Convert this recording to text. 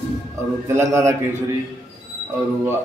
ಅವರು ತೆಲಂಗಾಣ ಕೇಸರಿ, ಅವರು.